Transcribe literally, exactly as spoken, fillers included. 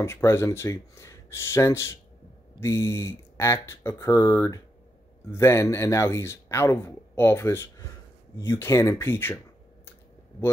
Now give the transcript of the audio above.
Trump's presidency. Since the act occurred then, and now he's out of office, you can't impeach him.